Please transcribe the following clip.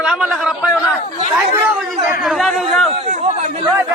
আমার খারাপ পাইও না। যাও যাও।